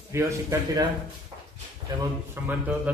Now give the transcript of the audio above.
প্রিয় শিক্ষার্থীরা এবং সম্মানিত।